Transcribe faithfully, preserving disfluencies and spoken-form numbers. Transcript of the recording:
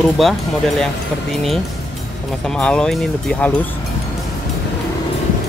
Berubah model yang seperti ini, sama-sama alloy, ini lebih halus.